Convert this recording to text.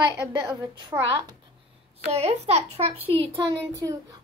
Like a bit of a trap. So if that traps you, you turn into